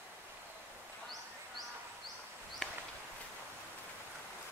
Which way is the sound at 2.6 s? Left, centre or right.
Centre.